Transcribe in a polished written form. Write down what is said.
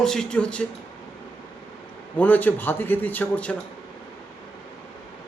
সৃষ্টি হচ্ছে, মনে হচ্ছে ভাতই খেতে ইচ্ছা করছে না।